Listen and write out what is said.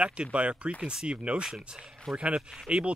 Affected by our preconceived notions. We're kind of able